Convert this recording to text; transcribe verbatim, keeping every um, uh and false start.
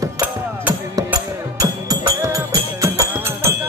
(no speech)